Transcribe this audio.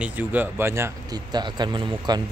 Ini juga banyak kita akan menemukan.